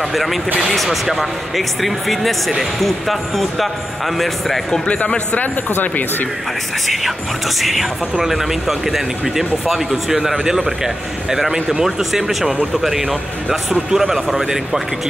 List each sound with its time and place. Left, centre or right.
0.1 s speech: centre
4.8 s speech: left
5.4 s speech: left
7.6 s speech: centre